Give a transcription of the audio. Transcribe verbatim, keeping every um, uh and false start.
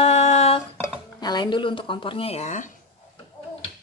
Nyalain dulu untuk kompornya ya.